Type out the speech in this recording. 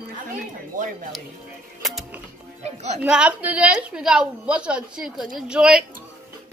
I'm eating watermelon. Now after this, we got bust our teeth because this joint.